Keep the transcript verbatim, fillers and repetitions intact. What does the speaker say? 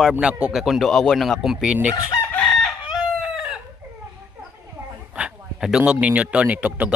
Farm nako kay kundo awon ang akong Phoenix. Nadungog ninyo to ni tugtog.